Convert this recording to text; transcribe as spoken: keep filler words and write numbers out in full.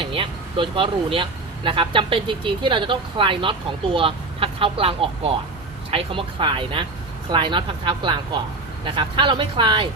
งเนี้ยโดยเฉพาะรูเนี้ยนะครับจำเป็นจริงๆที่เราจะต้องคลายน็อตของตัวพักเท้ากลางออกก่อน ใช้คำว่าคลายนะ คลายน็อตพักเท้ากลางก่อนนะครับ ถ้าเราไม่คลาย